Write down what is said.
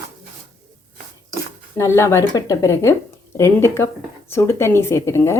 நல்லா வறுபட்ட பிறகு 2 கப் சுடு தண்ணி சேர்த்துடுங்க.